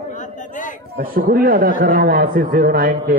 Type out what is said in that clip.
मैं शुक्रिया अदा कर रहा हूँ आसिफ 09 के।